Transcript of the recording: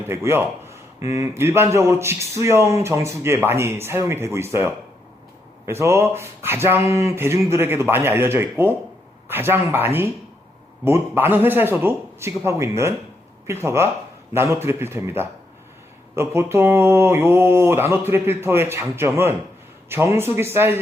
되고요. 일반적으로 직수형 정수기에 많이 사용이 되고 있어요. 그래서 가장 대중들에게도 많이 알려져 있고 가장 많은 회사에서도 취급하고 있는 필터가 나노트랩 필터입니다. 보통 요 나노트랩 필터의 장점은 정수기 사이즈.